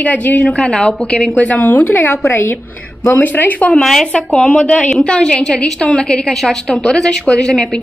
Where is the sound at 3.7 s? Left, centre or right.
Centre.